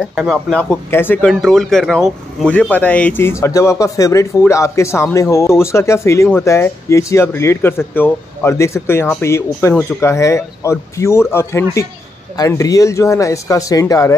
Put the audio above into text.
मैं अपने आप को कैसे कंट्रोल कर रहा हूँ मुझे पता है ये चीज़। और जब आपका फेवरेट फूड आपके सामने हो तो उसका क्या फीलिंग होता है, ये चीज़ आप रिलेट कर सकते हो। और देख सकते हो यहाँ पे ये ओपन हो चुका है और pure authentic and real जो है ना इसका सेंट आ रहा है।